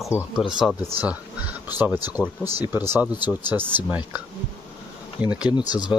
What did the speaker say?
Пересадиться, поставиться корпус і пересадиться оця сімейка. І накинуться зверху.